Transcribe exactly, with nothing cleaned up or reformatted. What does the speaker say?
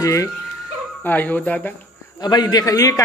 जी आई हो दादा। अब भाई देखा ये।